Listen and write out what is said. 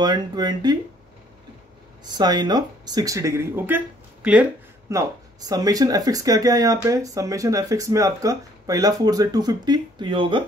120 sine of 60 degree. Okay, clear. Now summation Fx क्या क्या है यहाँ पे, summation Fx में आपका पहला फोर्स है 250, तो ये होगा।